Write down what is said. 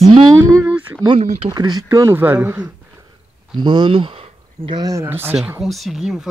Mano, não tô acreditando, velho. Mano. Galera, acho que conseguimos.